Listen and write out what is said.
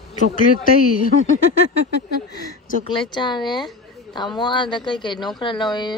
ꯆꯣꯀ꯭ꯂꯦꯠ ꯇꯩ, ꯆꯣꯀ꯭ꯂꯦꯠ ꯆꯥꯔꯦ꯫ ꯇꯥꯃꯣ ꯑꯥꯗ ꯀꯩ ꯀꯩꯅꯣ ꯈꯔ ꯂꯧꯔꯦ꯫